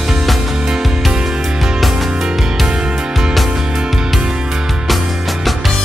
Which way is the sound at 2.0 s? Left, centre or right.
Right.